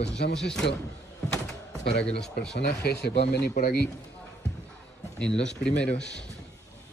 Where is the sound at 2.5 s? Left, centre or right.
Left.